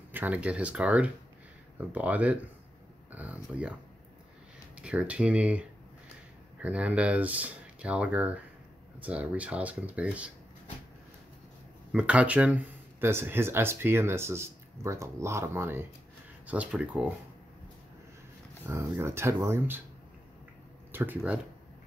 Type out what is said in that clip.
Trying to get his card. I bought it. But yeah. Caratini, Hernandez, Gallagher. That's a Rhys Hoskins base. McCutchen. This his SP in this is worth a lot of money. So that's pretty cool. We got a Ted Williams. Turkey Red.